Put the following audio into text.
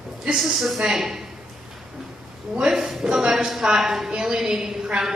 This is the thing. With the letters patent alienating the Crown.